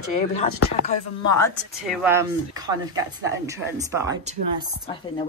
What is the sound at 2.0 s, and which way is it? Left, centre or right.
Speech, centre.